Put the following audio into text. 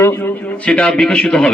সেটা বিকশিত হবে।